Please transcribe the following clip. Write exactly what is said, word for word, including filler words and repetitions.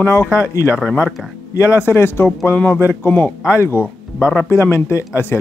Una hoja y la remarca, y al hacer esto podemos ver cómo algo va rápidamente hacia el